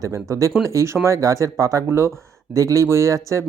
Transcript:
দেবেন। তো দেখুন, এই সময় গাছের পাতাগুলো দেখলেই বোঝা যাচ্ছে।